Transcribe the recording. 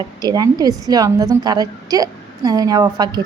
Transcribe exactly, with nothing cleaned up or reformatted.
രണ്ട് വിസിൽ വന്നതും കറക്റ്റ് ഞാൻ ഓഫാക്കി.